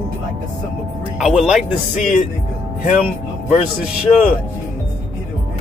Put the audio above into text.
I would like to see it him versus Suge.